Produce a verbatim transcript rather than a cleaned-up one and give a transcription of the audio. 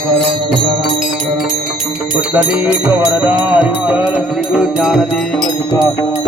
Pundalik Varada Vitthal Shri Guru Dnyandev Tuka.